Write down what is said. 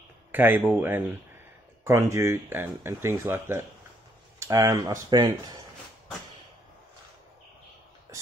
cable and conduit and things like that. I spent